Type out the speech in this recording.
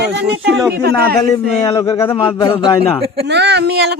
পুষি লোক না তাহলে মেয়ে লোকের কাছে মাছ বেচা যায় না। না, আমি।